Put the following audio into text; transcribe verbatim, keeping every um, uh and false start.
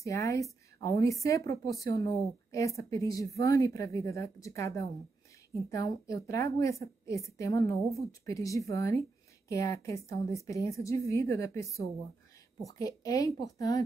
Sociais, a U N C proporcionou essa Perigivani para a vida da, de cada um. Então, eu trago essa, esse tema novo de Perigivani, que é a questão da experiência de vida da pessoa, porque é importante.